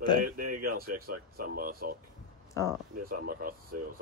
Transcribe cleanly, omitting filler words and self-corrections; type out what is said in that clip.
Men det är ganska exakt samma sak. Ja. Det är samma chassi och